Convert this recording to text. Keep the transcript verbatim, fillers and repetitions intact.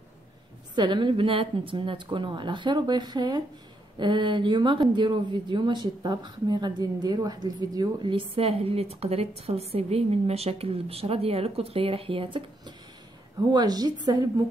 السلام البنات، نتمنى تكونوا على خير وبخير. آه اليوم غنديروا فيديو ماشي طبخ، mais غادي ندير واحد الفيديو اللي ساهل اللي تقدري تخلصي به من مشاكل البشرة ديالك وتغيري حياتك. هو جد سهل.